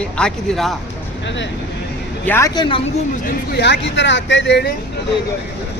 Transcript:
ಹಾಕಿದ್ದೀರಾ? ಯಾಕೆ ನಮಗೂ ಮುಸ್ಲಿಮ್ಸ್ಗೂ ಯಾಕೆ ಈ ಥರ ಆಗ್ತಾ ಇದೆ ಹೇಳಿ?